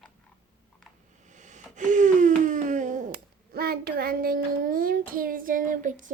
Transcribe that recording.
Merdivenden ineyim, televizyona bakayım.